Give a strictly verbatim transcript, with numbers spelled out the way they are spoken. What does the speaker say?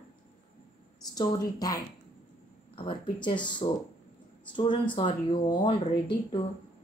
Story time. Our pictures show. Students, are you all ready to?